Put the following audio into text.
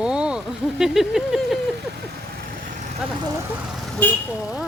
Baba. Bolo po.